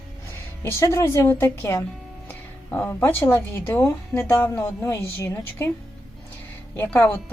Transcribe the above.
І ще, друзі, отаке. Бачила відео недавно одної жіночки, яка от